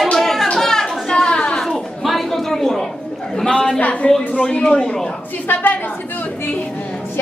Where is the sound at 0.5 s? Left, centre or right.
Centre.